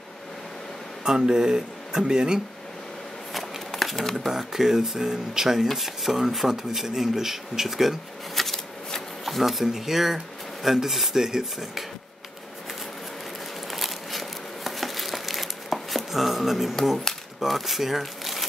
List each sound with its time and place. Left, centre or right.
1.0 s speech: centre
3.3 s shuffling cards: centre
4.3 s speech: centre
8.5 s speech: centre
13.7 s a sound: centre
17.4 s speech: centre